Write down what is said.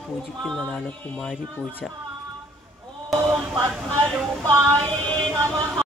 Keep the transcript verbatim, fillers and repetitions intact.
പൂജിക്കുന്നതാണ് കുമാരി പൂജ. ഓം പത്മരൂപായേ നമഃ.